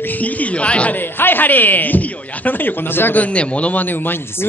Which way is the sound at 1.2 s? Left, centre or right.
Left.